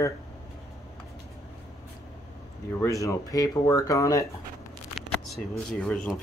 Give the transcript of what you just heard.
The original paperwork on it. Let's see, where's the original